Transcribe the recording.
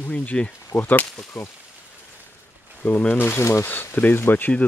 Ruim de cortar com o facão. Pelo menos umas 3 batidas.